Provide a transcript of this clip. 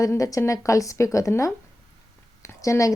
ಅದರಿಂದ ಚೆನ್ನಾಗಿ ಕಲಿಸ್ಬೇಕು ಅದನ್ನು ಚೆನ್ನಾಗಿ.